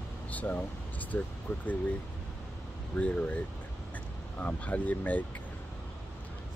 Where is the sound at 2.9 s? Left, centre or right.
Centre.